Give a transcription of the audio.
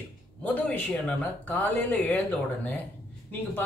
முதல் விஷயம் என்னென்னா, காலையில் எழுந்த உடனே நீங்கள்